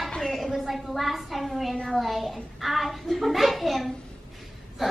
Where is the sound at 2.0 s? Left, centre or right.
Centre.